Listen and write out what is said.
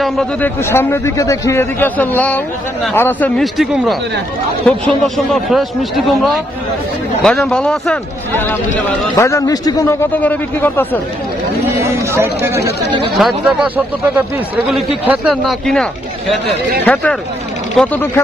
আমরা যদি একটু সামনের দিকে দেখি, এদিকে আছে লাউ আর আছে মিষ্টি কুমড়া, খুব সুন্দর সুন্দর ফ্রেশ মিষ্টি কুমড়া। ভাইজান ভালো আছেন? ভাইজান মিষ্টি কুমড়া কত করে বিক্রি করতেছেন? 60 টাকা 70 টাকা পিস। এগুলি কি খেতের না কিনা? খেতের। কতটুকু?